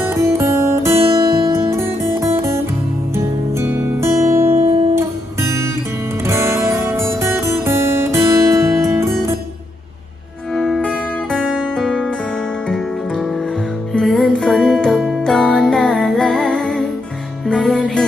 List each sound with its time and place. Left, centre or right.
0.0 s music: centre
3.6 s music: centre
4.5 s guitar: right
4.9 s music: centre
10.5 s music: centre